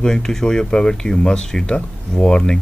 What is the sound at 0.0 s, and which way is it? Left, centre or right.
Speech, centre.